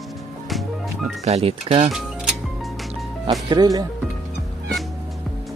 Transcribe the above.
Вот калитка. Открыли.